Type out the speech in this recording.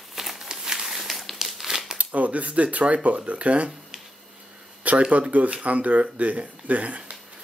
Oh, this is the tripod, okay? Tripod goes under the.